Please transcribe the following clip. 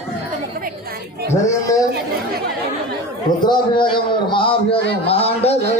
జరిగింది. రుద్రాభిషేకం, మహాభిషేకం. మహా అంటే.